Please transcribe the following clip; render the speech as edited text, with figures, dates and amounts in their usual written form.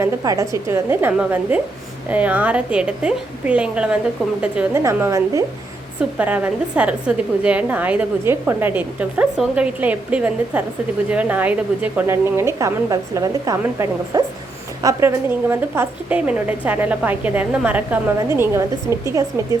வந்து படைச்சிட்டு வந்து நம்ம வந்து ஆரத்தி எடுத்து பிள்ளைங்களை வந்து கும்பிட்டுட்டு வந்து நம்ம வந்து சூப்பராக வந்து சரஸ்வதி பூஜை அண்ட் ஆயுத பூஜையை கொண்டாடிட்டோம் ஃப்ரெண்ட்ஸ். உங்கள் வீட்டில் எப்படி வந்து சரஸ்வதி பூஜை அண்ட் ஆயுத பூஜை கொண்டாடினீங்கன்னு கமெண்ட் பாக்ஸில் வந்து கமெண்ட் பண்ணுங்கள் ஃப்ரெண்ட்ஸ். அப்புறம் வந்து நீங்கள் வந்து ஃபஸ்ட்டு டைம் என்னோடய சேனலை பார்க்கிறதா இருந்தால் மறக்காமல் வந்து நீங்கள் வந்து ஸ்மித்திகா ஸ்மித்தி.